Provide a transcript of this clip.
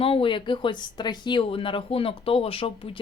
Знову якихось страхів на рахунок того, що Путін.